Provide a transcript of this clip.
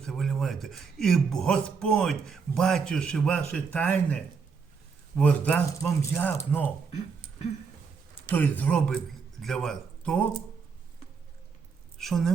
Виливаєте. І Господь, бачивши ваше тайне, воздасть вам явно. Той зробить для вас то, що не